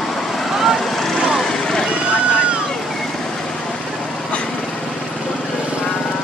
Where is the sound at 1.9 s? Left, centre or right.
Right.